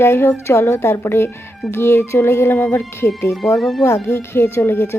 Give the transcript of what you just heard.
যাই হোক চলো, তারপরে গিয়ে চলে গেলাম আবার খেতে। বরবাবু আগেই খেয়ে চলে গেছে।